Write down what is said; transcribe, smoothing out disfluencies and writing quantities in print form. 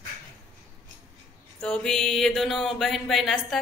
तो अभी ये दोनों बहन भाई नाश्ता।